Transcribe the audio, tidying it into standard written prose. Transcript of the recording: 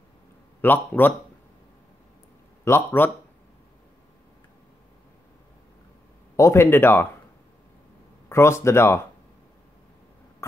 ล็อกรถ ล็อกรถ Open the door. Close the door.